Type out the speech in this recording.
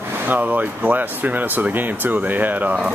Like the last 3 minutes of the game too, they had